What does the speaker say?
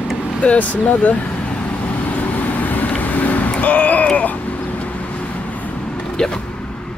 There's another. Oh! Yep.